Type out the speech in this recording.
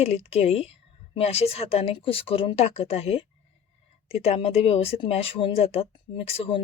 केलीत केळी मी अशीच हाताने कुस्करून टाकत आहे, ती त्यामध्ये व्यवस्थित मॅश होऊन जातात, मिक्स होऊन.